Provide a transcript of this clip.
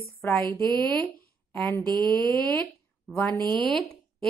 Friday and date 18.